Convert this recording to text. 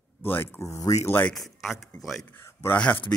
But I have to be.